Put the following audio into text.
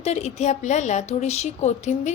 तर इथे आपल्याला थोडीशी कोथिंबीर.